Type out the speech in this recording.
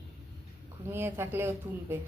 ঘুমিয়ে থাকলেও তুলবে।